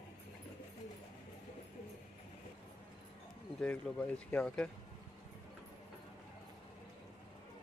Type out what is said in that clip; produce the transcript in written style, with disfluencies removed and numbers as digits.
देख लो भाई इसकी आंखें।